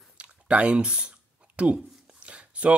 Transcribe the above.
times 2. So